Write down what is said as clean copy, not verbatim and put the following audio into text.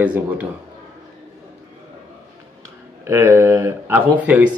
Enpòtan. Avan w fè.